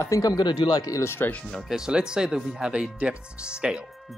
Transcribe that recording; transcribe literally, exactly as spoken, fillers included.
I think I'm gonna do like an illustration here, okay? So let's say that we have a depth scale.